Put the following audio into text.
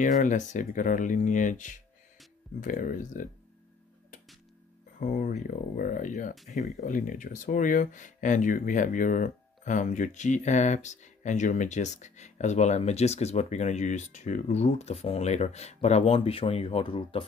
Here, let's say we got our Lineage. Where is it? Oreo, where are you? Here we go, LineageOS Oreo, and we have your GApps and your Magisk as well. And Magisk is what we're going to use to root the phone later, but I won't be showing you how to root the